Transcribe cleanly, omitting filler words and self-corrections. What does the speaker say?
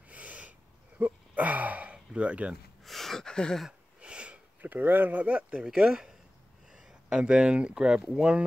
Do that again. Flip it around like that, there we go. And then grab one